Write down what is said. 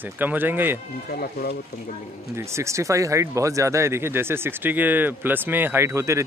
कम हो जाएंगे ये? इंशाल्लाह थोड़ा बहुत कम कर लेंगे। जी 65 हाइट बहुत ज़्यादा है। देखिए जैसे 60 के प्लस में हाइट होते रहती।